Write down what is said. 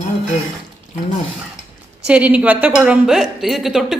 போதும், நல்லா இருக்கும். சரி, இன்னைக்கு வத்த குழம்பு இதுக்கு தொட்டு.